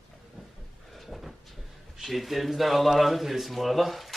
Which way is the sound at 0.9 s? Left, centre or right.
Centre.